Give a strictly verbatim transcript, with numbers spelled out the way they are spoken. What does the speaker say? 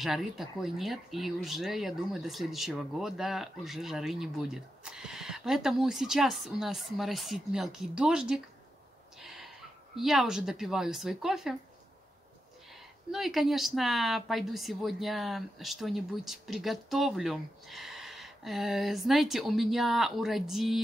Жары такой нет, и уже, я думаю, до следующего года уже жары не будет. Поэтому сейчас у нас моросит мелкий дождик. Я уже допиваю свой кофе. Ну и, конечно, пойду сегодня что-нибудь приготовлю. Знаете, у меня у Ради